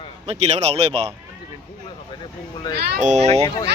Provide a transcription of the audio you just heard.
มันกินแล้วมันออกเลยบ่ มันจะเป็นพุงเลย เข้าไปในพุงมันเลย โอ้